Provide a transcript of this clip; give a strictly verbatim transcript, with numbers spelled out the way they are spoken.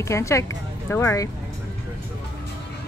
I can check. Don't worry.